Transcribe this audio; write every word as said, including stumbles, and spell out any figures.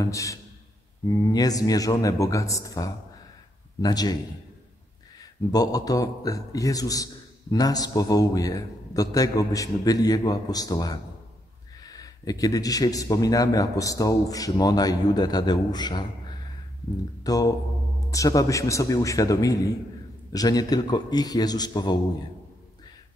Niezmierzone bogactwa nadziei. Bo oto Jezus nas powołuje do tego, byśmy byli Jego apostołami. Kiedy dzisiaj wspominamy apostołów Szymona i Judę Tadeusza, to trzeba byśmy sobie uświadomili, że nie tylko ich Jezus powołuje.